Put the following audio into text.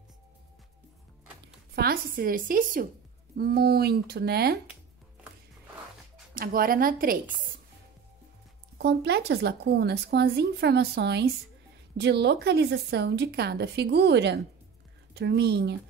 Fácil esse exercício? Muito, né? Agora na 3. Complete as lacunas com as informações de localização de cada figura. Turminha,